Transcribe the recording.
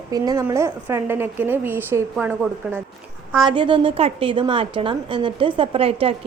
പിന്നെ നമ്മൾ front നെക്കിന് V ഷേപ്പാണ് കൊടുക്കുന്നത്. ആദ്യം ഇതൊന്ന് കട്ട് ചെയ്ത് മാറ്റണം. എന്നിട്ട് സെപ്പറേറ്റ് ആക്കി.